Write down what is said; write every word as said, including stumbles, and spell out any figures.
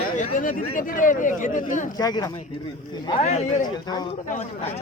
घेते ना, तिथे किती रे, ते घेतेत ना.